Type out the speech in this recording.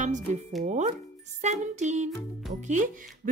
Comes before 17. Okay.